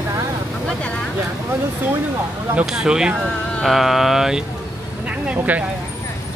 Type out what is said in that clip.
Không có trà đá. Dạ, có nước suối, nước ngọt. Nước suối. Ok.